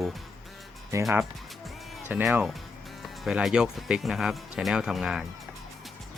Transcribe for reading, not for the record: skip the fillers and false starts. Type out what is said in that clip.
นี่ครับ Channel เวลาโยก stick นะครับ Channel ทำงาน